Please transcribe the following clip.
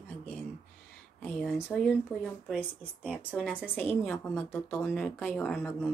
Again. Ayun. So, yun po yung first step. So, nasa sa inyo kung magto-toner kayo or magmo